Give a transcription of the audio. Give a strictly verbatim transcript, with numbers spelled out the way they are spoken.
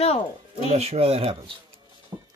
No. I'm not sure how that happens.